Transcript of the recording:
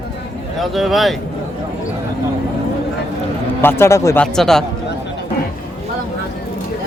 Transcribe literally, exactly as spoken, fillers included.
ভাই। বাচ্চাটা কই? বাচ্চাটা?